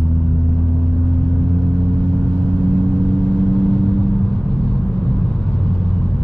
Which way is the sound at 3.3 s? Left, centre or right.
Left.